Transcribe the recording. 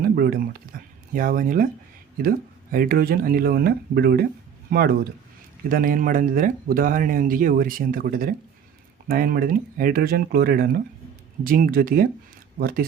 ಬಿಡುಗಡೆ ಮಾಡ್ತದೆ. ಯಾವ ಅನಿಲ ಇದು? ಹೈಡ್ರೋಜನ್ ಅನಿಲವನ್ನು ಬಿಡುಗಡೆ ಮಾಡುವುದು. ಇದನ್ನು ಏನು ಮಾಡಂದಿದ್ದಾರೆ? ಉದಾಹರಣೆಯೊಂದಿಗೆ ವಿವರಿಸಿ ಅಂತ ಕೊಟ್ಟಿದ್ದಾರೆ. ನಾ ಏನು ಮಾಡಿದ್ದೀನಿ? ಹೈಡ್ರೋಜನ್ ಕ್ಲೋರೈಡನ್ನು ಜಿಂಕ್ ಜೊತೆಗೆ.